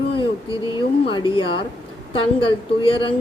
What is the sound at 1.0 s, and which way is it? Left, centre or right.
A woman's voice, left.